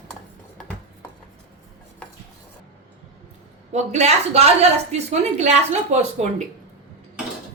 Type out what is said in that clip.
ఒక గ్లాసు గాజు గ్లాస్ తీసుకొని గ్లాసులో పోసుకోండి.